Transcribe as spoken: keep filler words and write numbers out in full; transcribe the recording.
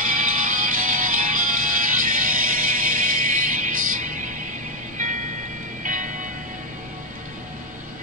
(no speech)